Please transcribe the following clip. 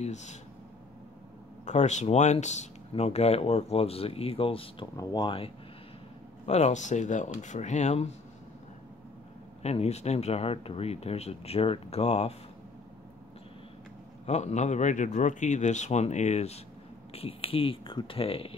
Carson Wentz. No guy at work loves the Eagles. Don't know why. But I'll save that one for him. And these names are hard to read. There's a Jared Goff. Oh, another rated rookie. This one is Keke Coutee.